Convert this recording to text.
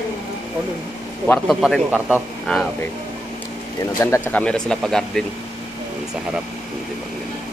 Kwarto pa rin, kwarto. Ah, okay. Yan, ang ganda. Tsaka meron sila pa garden. Sa harap. Di ba? Ang ganda.